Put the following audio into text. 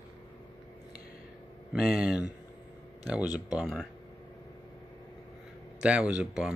Man, that was a bummer. That was a bummer.